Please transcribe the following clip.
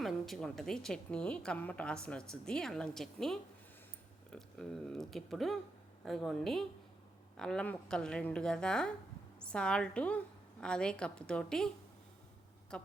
మంచిగా ఉంటుంది చట్నీ, కమ్మటి వాసన వస్తుంది అల్లం చట్నీ. ఇప్పుడు అదిగోండి అల్లం ముక్కలు 2 కదా, సాల్టు అదే కప్పుతోటి.